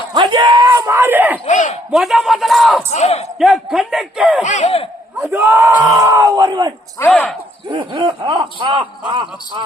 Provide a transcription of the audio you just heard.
அதே மாதிரி முதல்ல என் கண்ணுக்கு அதோ ஒருவன்.